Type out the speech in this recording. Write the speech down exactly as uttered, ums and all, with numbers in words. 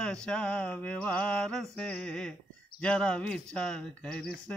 अशा व्यवहार से, जरा विचार कर.